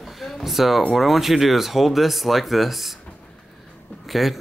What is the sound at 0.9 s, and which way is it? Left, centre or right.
Speech, centre.